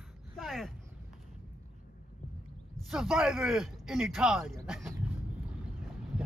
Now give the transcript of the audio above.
Geil. Survival in Italien.